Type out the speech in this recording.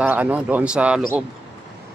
Ano, doon sa loob.